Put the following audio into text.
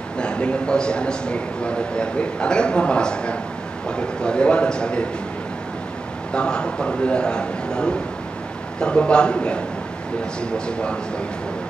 Nah, dengan posisi Anda sebagai ketua DPRD, Anda kan pernah merasakan wakil ketua dewan dan sekarang jadi pimpinan. Pertama, apa perbedaannya? Lalu terbebani nggak dengan simbol-simbol Anda sebagai ketua dewan?